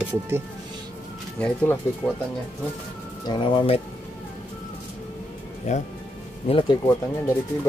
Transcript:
Putih. Ya, itulah kekuatannya nih, yang nama matte ya. Inilah kekuatannya dari fiber.